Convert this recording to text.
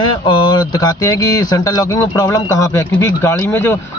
और दिखाते हैं कि सेंट्रल लॉकिंग में प्रॉब्लम कहाँ पे है, क्योंकि गाड़ी में जो